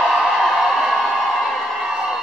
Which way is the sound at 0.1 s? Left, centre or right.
Centre.